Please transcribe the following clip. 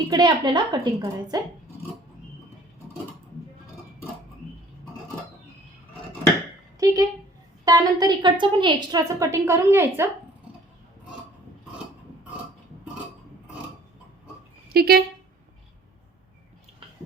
इकडे आपल्याला कटिंग करायचं आहे. ठीक आहे, त्यानंतर इकडचं पण हे एक्स्ट्राचं कटिंग करून घ्यायचं. ठीक आहे.